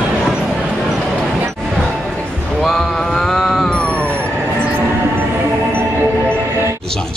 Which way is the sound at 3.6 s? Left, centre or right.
Left.